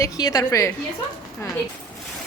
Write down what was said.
দেখিয়ে তারপরে। হ্যাঁ।